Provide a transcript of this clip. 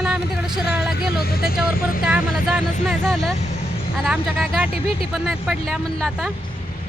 आम्ही तिकडे शिराळला गेलो होतो, त्याच्यावर परत काय आम्हाला जाणंच नाही झालं आणि आमच्या काय गाठी भेटी पण नाहीत पडल्या. म्हणलं आता.